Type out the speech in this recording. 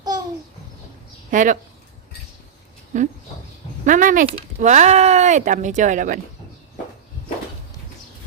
ใช่ลูก หึ มามาแม่สิว้ายตำไม่จ่อยแล้วบัดนี้